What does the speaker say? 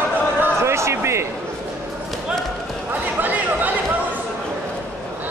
Жестче бей.